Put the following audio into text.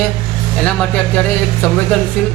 એના માટે અત્યારે એક સંવેદનશીલ.